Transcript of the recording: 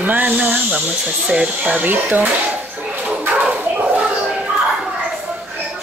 Semana vamos a hacer pavito.